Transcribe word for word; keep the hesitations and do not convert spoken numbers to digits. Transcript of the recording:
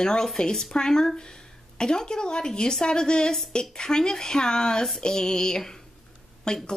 Mineral Face Primer. I don't get a lot of use out of this. It kind of has a like